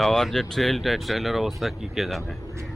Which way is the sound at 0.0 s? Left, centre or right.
Centre.